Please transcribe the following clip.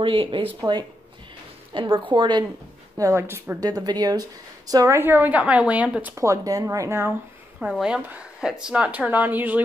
48 baseplate and recorded, like just did the videos. So right here we got my lamp. It's plugged in right now. My lamp. It's not turned on usually.